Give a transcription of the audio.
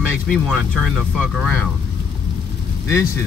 Makes me want to turn the fuck around. This is